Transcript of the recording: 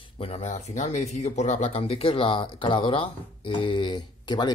Bueno, al final me he decidido por la Black & Decker, la caladora, que vale